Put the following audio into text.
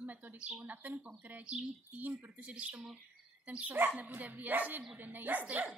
Metodiku na ten konkrétní tým, protože když tomu ten psovod nebude věřit, bude nejistý.